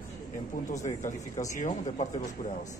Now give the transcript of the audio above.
En puntos de calificación de parte de los jurados.